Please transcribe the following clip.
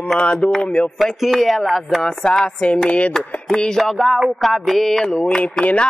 Mando meu funk, elas dançam sem medo e joga o cabelo, empina.